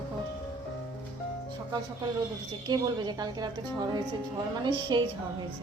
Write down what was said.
সকাল সকাল রোদ উঠেছে, কে বলবে যে কালকে রাতে ঝড় হয়েছে? ঝড় মানে সেই ঝড় হয়েছে।